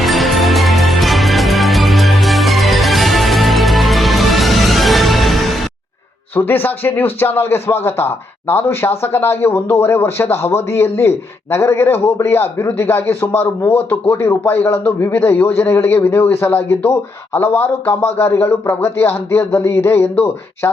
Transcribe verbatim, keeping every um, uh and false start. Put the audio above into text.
ಸುದ್ದಿಸಾಕ್ಷಿ news ಚಾನಲ್ಗೆ ಸ್ವಾಗತ. ನಾನು ಶಾಸಕನಾಗಿ ಒಂದೂವರೆ ವರ್ಷದ ಅವಧಿಯಲ್ಲಿ ನಗರಗೆರೆ ಹೋಬಳಿಯ ಅಭಿವೃದ್ಧಿಗಾಗಿ ಸುಮಾರು ಮೂವತ್ತು ಕೋಟಿ ರೂಪಾಯಿಗಳನ್ನು ವಿವಿಧ ಯೋಜನೆಗಳಿಗೆ ವಿನಿಯೋಗಿಸಲಾಗಿದ್ದು, ಹಲವಾರು ಕಾಮಗಾರಿಗಳು ಪ್ರಗತಿಯ ಹಂತದಲ್ಲಿ ಇದೆ ಎಂದು.